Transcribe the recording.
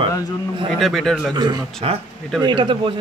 এটা বেটার লাগছে মনে হচ্ছে। হ্যাঁ? এটা এটাতে বোঝা।